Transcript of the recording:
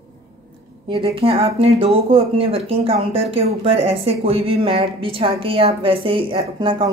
ये देखें, आपने डो को अपने वर्किंग काउंटर के ऊपर ऐसे कोई भी मैट बिछा के या आप वैसे अपना काउंटर।